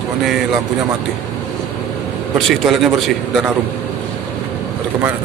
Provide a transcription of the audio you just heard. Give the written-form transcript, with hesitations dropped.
Ini lampunya mati. Bersih, toiletnya bersih dan harum. Ada kemarin.